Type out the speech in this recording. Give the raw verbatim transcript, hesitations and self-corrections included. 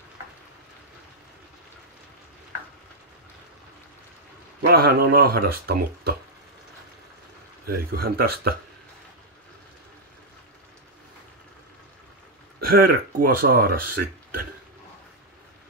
Vähän on ahdasta, mutta eiköhän tästä herkkua saada sitten.